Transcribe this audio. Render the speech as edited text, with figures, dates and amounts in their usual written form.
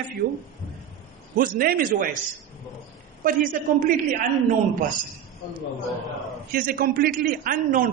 Nephew whose name is Uwais, but he's a completely unknown person. He's a completely unknown.